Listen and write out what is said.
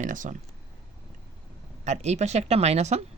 -1, আর এই পাশে একটা -1।